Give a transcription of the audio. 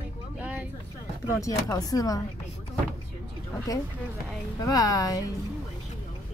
拜。不懂今天考试吗？OK，拜拜。拜拜。